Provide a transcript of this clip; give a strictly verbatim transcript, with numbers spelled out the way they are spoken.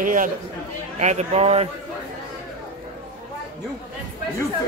Here at the, at the bar. You, you.